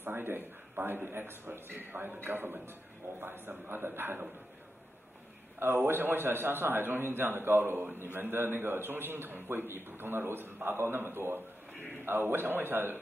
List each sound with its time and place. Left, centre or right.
0.0 s a man's voice: right
5.6 s a man's voice: right